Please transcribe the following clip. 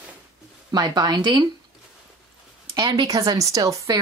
my binding, and because I'm still